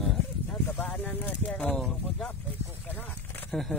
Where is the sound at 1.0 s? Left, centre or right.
Left.